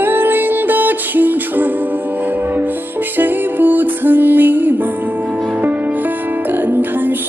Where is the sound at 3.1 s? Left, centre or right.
Right.